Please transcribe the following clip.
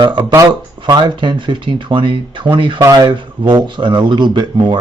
About 5, 10, 15, 20, 25 volts and a little bit more.